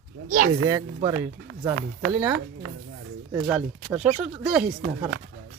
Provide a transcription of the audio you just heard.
এই যে একবারে জালি জালি না, এই জালি দেখিস না খারাপ।